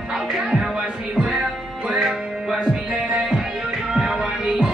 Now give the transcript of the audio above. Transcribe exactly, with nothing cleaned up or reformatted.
Okay. Now watch me whip, whip, watch me nae nae. Now watch me.